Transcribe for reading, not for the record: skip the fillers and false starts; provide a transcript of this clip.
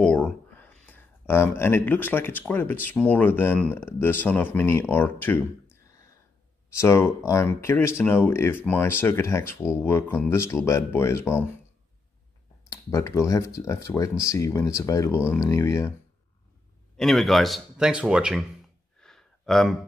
And it looks like it's quite a bit smaller than the Sonoff Mini R2. So I'm curious to know if my CircuitHacks will work on this little bad boy as well. But we'll have to wait and see when it's available in the new year. Anyway, guys, thanks for watching.